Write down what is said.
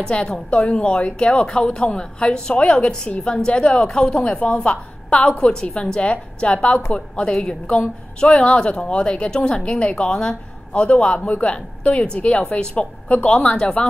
淨係同對外嘅一個溝通啊，係所有嘅持份者都有一個溝通嘅方法，包括持份者就係包括我哋嘅員工。所以我就同我哋嘅中層經理講咧，我都話每個人都要自己有 Facebook。佢嗰晚就返。